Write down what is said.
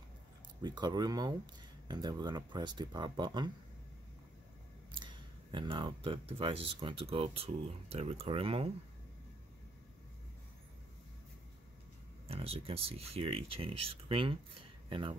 Recovery mode, and then we're going to press the power button, and now the device is going to go to the recovery mode. And as you can see here, it changed screen, and now